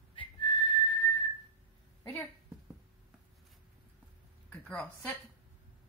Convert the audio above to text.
Right here. Good girl. Sit.